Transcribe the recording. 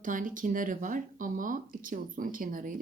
Tane kenarı var ama iki uzun kenarıyla.